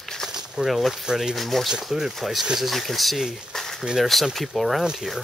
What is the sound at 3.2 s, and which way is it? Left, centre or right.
Speech, centre.